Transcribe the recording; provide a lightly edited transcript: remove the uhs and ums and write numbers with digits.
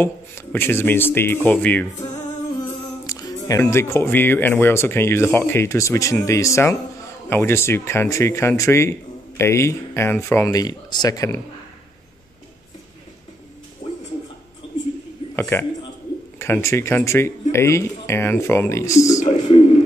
Which is means the call view. And the call view, and we also can use the hotkey to switch in the sound. And we just do country, country, A, and from the second. Okay, country, country, A, and from this.